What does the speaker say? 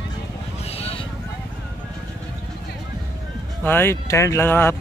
भाई टेंट लगा।